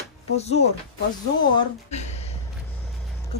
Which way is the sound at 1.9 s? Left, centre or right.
Centre.